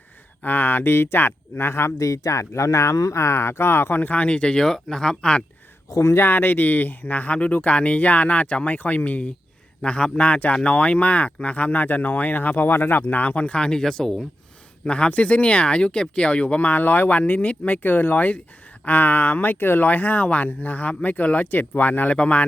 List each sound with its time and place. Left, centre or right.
0.4 s speech: left; by 5.4 s centre
5.9 s speech: left; by 14.3 s centre
14.8 s speech: left
17.8 s speech: left